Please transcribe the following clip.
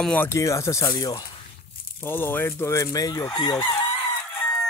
Estamos aquí, gracias a Dios. Todo esto de Mello Kiosco.